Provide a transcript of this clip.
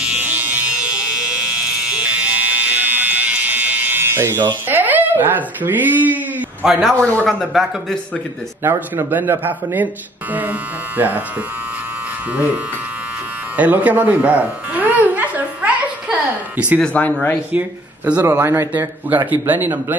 There you go. Hey. That's clean. All right, now we're going to work on the back of this. Look at this. Now we're just going to blend up half an inch. Yeah. Yeah, that's good. Slick. Hey, look, I'm not doing bad. That's a fresh cut. You see this line right here? There's a little line right there. We got to keep blending and blending.